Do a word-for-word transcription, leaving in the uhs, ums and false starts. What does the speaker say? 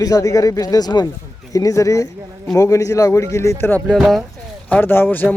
Police अधिकारी, businessman यांनी जरी मोहगणीची लागवड केली तर आपल्याला आठ दहा वर्षा.